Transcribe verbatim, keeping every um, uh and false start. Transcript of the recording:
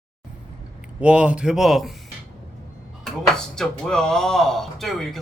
와, 대박. 로봇 진짜 뭐야? 갑자기 왜 이렇게.